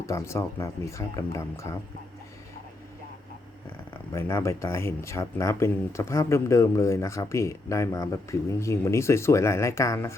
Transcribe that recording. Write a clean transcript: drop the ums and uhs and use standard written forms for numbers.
ตามซอกนะครับมีคราบดำๆครับ ใบหน้าใบตาเห็นชัดนะ เป็นสภาพเดิมๆเลยนะครับพี่ได้มาแบบผิวหิ่งๆวันนี้สวยๆหลายรายการนะ